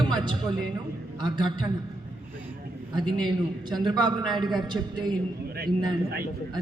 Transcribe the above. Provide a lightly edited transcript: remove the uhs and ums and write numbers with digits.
మర్చిపోలేను ఆ ఘటన. అది నేను చంద్రబాబు నాయుడు గారు చెప్తే విన్నాను.